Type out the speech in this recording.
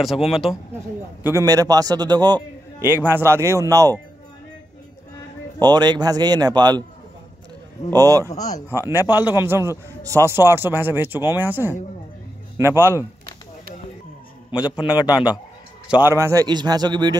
कर सकूँ मैं तो, क्योंकि मेरे पास से तो देखो एक भैंस रात गई उन्नाव और एक भैंस गई है नेपाल। और हाँ नेपाल तो कम से कम 700-800 भैंसें भेज चुका हूँ मैं यहाँ से नेपाल, मुजफ्फरनगर टांडा। 4 भैंसें। इस भैंसों की वीडियो।